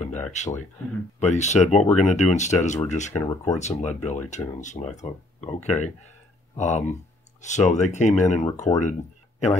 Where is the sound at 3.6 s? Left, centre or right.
Left.